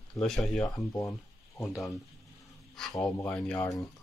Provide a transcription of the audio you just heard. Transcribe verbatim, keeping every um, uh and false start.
Löcher hier anbohren und dann Schrauben reinjagen.